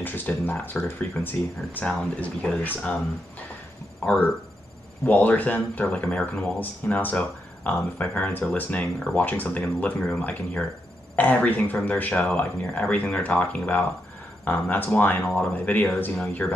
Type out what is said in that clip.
Interested in that sort of frequency or sound is because our walls are thin. They're like American walls, you know? So if my parents are listening or watching something in the living room, I can hear everything from their show. I can hear everything they're talking about. That's why in a lot of my videos, you know, you hear